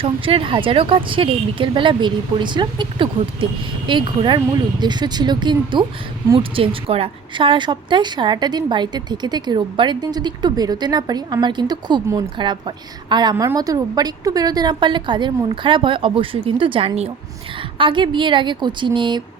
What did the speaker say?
সংসারের হাজারো কাজ সেরে বিকেলবেলা বেরিয়ে পড়েছিলাম একটু ঘুরতে। এই ঘোরার মূল উদ্দেশ্য ছিল কিন্তু মুড চেঞ্জ করা। সারা সপ্তাহে সারাটা দিন বাড়িতে থেকে থেকে রোববারের দিন যদি একটু বেরোতে না পারি, আমার কিন্তু খুব মন খারাপ হয়। আর আমার মতো রোববার একটু বেরোতে না পারলে কাদের মন খারাপ হয় অবশ্যই কিন্তু জানিও। আগে বিয়ের আগে কোচিনে।